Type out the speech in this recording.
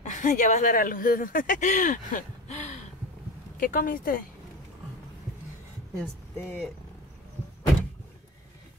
Ya vas a dar a luz. ¿Qué comiste?